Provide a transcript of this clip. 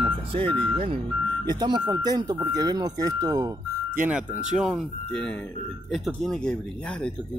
Que hacer y bueno, y estamos contentos porque vemos que esto tiene atención, esto tiene que brillar, esto tiene.